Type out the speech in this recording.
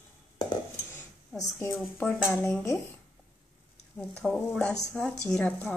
उसके ऊपर डालेंगे थोड़ा सा जीरा पाउडर।